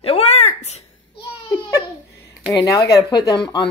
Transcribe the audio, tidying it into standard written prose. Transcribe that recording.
It worked! Yay! Okay, now I got to put them on